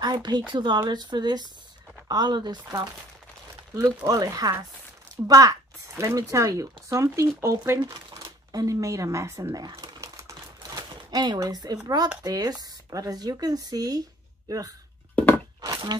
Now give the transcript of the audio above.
I paid $2 for this, all of this stuff. Look all it has. But let me tell you, something opened and it made a mess in there. Anyways, it brought this, but as you can see, ugh, no.